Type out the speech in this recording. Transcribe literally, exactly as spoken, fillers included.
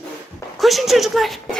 Koşun çocuklar.